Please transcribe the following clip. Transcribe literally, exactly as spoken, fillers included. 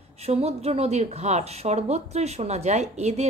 সমুদ্র নদীর ঘাট সর্বত্রই শোনা যায় এদের।